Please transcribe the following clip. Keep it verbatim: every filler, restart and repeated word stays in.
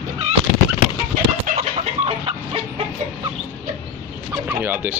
ये आप देख।